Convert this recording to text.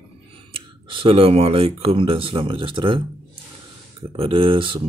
Assalamualaikum dan selamat sejahtera kepada semua.